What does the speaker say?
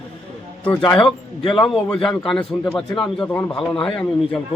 তো যাই হোক গেলাম, ও বলছে আমি কানে শুনতে পাচ্ছি না, আমি যতক্ষণ ভালো না হয় আমি মিউচুয়াল।